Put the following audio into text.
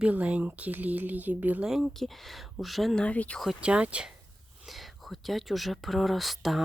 Біленькі лілії, біленькі, вже навіть хотять уже проростати.